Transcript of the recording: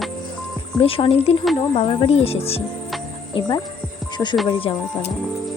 বেশ অনেক দিন হলো বাবার বাড়ি এসেছি, এবার শ্বশুর বাড়ি যাওয়ার পালা।